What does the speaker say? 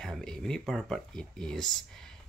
Have a mini bar, but it is